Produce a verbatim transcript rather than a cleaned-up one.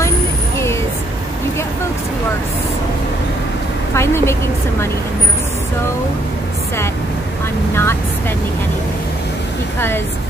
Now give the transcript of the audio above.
One is you get folks who are finally making some money and they're so set on not spending anything because